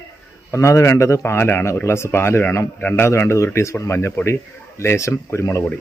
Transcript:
ഒന്നാമത് വേണ്ടത് പാലാണ്. ഒരു ഗ്ലാസ് പാല് വേണം. രണ്ടാമത് വേണ്ടത് 1 ടീസ്പൂൺ മഞ്ഞൾപ്പൊടി, ലേശം കുരുമുളക് പൊടി.